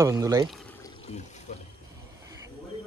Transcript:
ಬಂದುಲೈ.